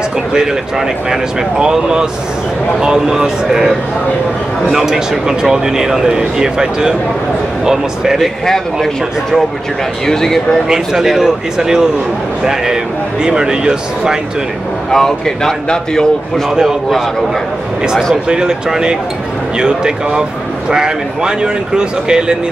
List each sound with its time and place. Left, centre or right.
0.3 s speech: centre
4.7 s speech: centre
10.0 s speech: centre
10.7 s speech: centre
13.2 s speech: centre
14.9 s speech: centre
16.4 s a man's voice: centre
18.1 s speech: centre